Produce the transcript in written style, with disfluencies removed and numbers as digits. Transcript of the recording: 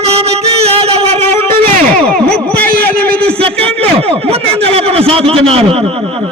7వ రౌండ్ లో 38 సెకండ్లు ముందంజలో కొనసాగుతున్నారు.